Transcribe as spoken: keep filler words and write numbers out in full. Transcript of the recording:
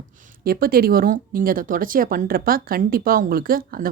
எப்போ தேடி வரும்? நீங்கள் அதை தொடர்ச்சியாக பண்ணுறப்ப கண்டிப்பாக உங்களுக்கு அந்த.